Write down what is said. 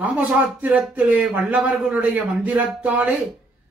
காமசாஸ்திரத்திலே வல்லவர்களுடைய மந்திரத்தாலே.